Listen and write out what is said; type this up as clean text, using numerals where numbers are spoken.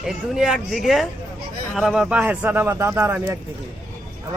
এই দুনিয়া একদিকে আর আমার বাহের সাথে আমার দাদা আর আমি একদিকে।